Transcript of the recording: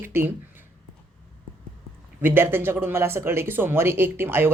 Team, विद्यार्थ्यांच्याकडून मला असं कळलं की सोमवारी एक टीम आयोगा.